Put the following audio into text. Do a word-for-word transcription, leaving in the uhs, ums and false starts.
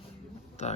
Так.